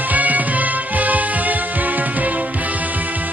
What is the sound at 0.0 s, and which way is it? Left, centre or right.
Music, right.